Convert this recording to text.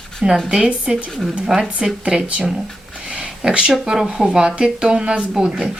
На 10 в 23. Якщо порахувати, то у нас буде.